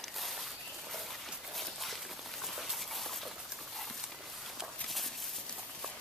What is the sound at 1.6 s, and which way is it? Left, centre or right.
Walk, centre.